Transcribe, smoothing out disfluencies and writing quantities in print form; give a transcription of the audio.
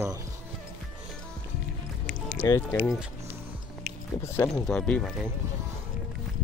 Evet, amici. Questo è appunto è viva, ok?